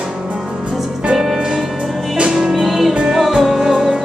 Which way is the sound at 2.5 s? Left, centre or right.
Centre.